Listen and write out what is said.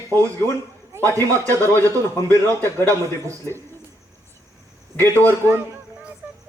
फौज घेऊन पाठीमागच्या दरवाजातून हंबीरराव त्या गडामध्ये घुसले. गेटवर कोण?